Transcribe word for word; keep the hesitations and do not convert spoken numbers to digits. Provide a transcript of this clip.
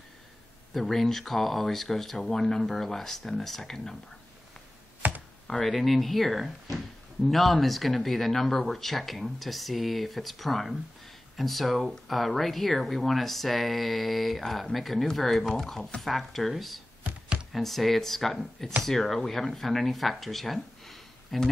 The range call always goes to one number less than the second number. All right, and in here, num is gonna be the number we're checking to see if it's prime. And so uh, right here, we wanna say, uh, make a new variable called factors and say it's got it's zero. We haven't found any factors yet. And